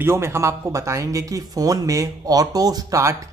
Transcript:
Video में हम आपको बताएंगे कि फोन में ऑटो स्टार्ट।